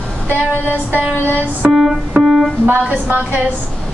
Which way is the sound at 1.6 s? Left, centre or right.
Right.